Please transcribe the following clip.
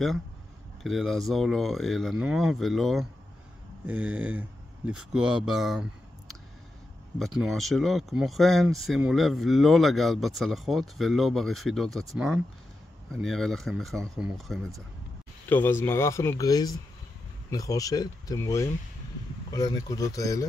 כדי לעזור לו לנוע ולא לפגוע בתנועה שלו. כמו כן, שימו לב לא לגעת בצלחות ולא ברפידות עצמן. אני אראה לכם איך אנחנו מורחים את זה. טוב, אז מרחנו גריז נחושת, אתם רואים? כל הנקודות האלה.